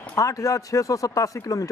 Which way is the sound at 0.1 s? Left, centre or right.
Left.